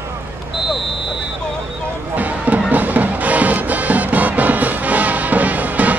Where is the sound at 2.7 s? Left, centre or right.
Right.